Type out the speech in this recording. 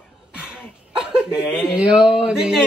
Ayun. Hindi.